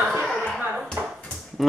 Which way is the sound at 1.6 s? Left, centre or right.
Centre.